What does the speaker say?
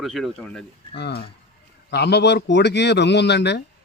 Proceed అవుతామండి అది. రాంబాబు గారు కోడికి రంగు ఉందండి?